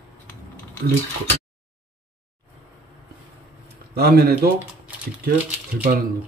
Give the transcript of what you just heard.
넣고 라면에도 이렇게 절반은.